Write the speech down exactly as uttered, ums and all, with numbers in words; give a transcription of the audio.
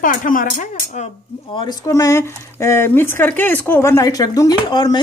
Part हमारा है और इसको मैं मिक्स करके इसको ओवरनाइट रख दूंगी और मैं।